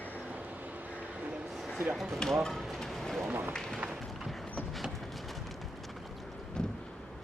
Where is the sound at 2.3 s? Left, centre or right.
Centre.